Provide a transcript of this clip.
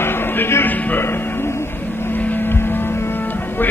De Duisenberg.